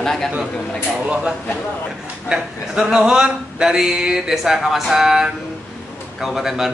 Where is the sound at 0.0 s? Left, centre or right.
Centre.